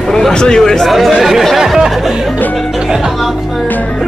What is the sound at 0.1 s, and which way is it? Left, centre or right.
Speech, centre.